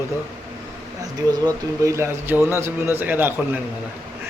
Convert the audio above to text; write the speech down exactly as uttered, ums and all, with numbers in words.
होतो. आज दिवसभरात तुम्ही बघितलं, आज जेवणाचं बिवणाचं काय दाखवलं नाही तुम्हाला.